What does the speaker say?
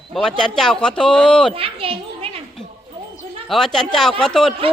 บอกว่าจันเจ้าขอโทษ บอกว่าจันเจ้าขอโทษปู่